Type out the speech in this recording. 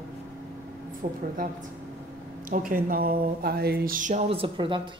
For product. Okay, now I show the product.